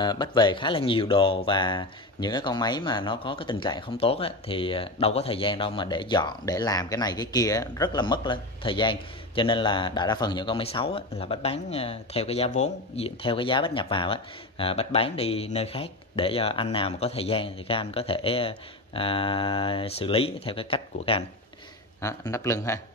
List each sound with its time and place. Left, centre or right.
0.0 s speech: centre